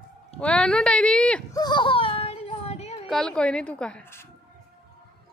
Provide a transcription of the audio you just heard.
اوئے ایہنوں ڈائی دی۔ کل کوئی نہیں، توں کر۔